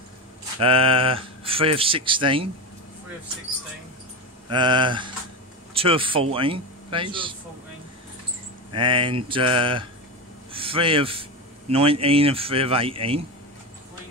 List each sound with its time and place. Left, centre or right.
0.6 s speech: centre
4.5 s speech: centre
8.7 s speech: centre